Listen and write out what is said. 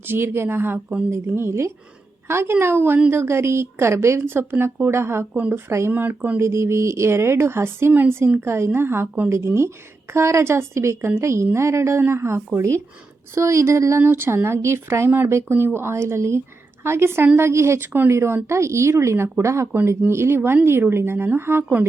ಜೀರಿಗೆನ ಹಾಕ್ಕೊಂಡಿದ್ದೀನಿ ಇಲ್ಲಿ. ಹಾಗೆ ನಾವು ಒಂದು ಗರಿ ಕರಿಬೇವಿನ ಸೊಪ್ಪನ್ನ ಕೂಡ ಹಾಕ್ಕೊಂಡು ಫ್ರೈ ಮಾಡ್ಕೊಂಡಿದ್ದೀವಿ. ಎರಡು ಹಸಿ ಮೆಣಸಿನ್ಕಾಯಿನ ಹಾಕ್ಕೊಂಡಿದ್ದೀನಿ. ಖಾರ ಜಾಸ್ತಿ ಬೇಕಂದರೆ ಇನ್ನೂ ಎರಡನ್ನ ಹಾಕ್ಕೊಳ್ಳಿ. ಸೊ ಇದೆಲ್ಲನೂ ಚೆನ್ನಾಗಿ ಫ್ರೈ ಮಾಡಬೇಕು ನೀವು ಆಯಿಲಲ್ಲಿ. ಹಾಗೆ ಸಣ್ಣದಾಗಿ ಹೆಚ್ಕೊಂಡಿರುವಂಥ ಈರುಳ್ಳಿನ ಕೂಡ ಹಾಕ್ಕೊಂಡಿದ್ದೀನಿ. ಇಲ್ಲಿ ಒಂದು ಈರುಳ್ಳಿನ ನಾನು ಹಾಕ್ಕೊಂಡಿದ್ದೀನಿ.